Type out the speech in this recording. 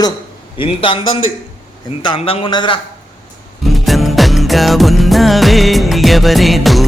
ఇంత అందంది, ఇంత అందంగా ఉన్నదిరా. అందంగా ఉన్నావే ఎవరే నువ్వు.